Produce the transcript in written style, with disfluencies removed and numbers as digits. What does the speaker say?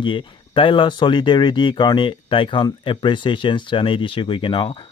Ke tai la solidarity karne tai khan appreciations janai dise koi kena.